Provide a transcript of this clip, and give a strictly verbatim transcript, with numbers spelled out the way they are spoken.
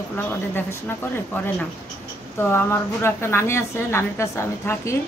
পোলাপানের দেখাশোনা করে করে না। তো আমার বুড়ো একটা নানি আছে, নানির কাছে আমি থাকি।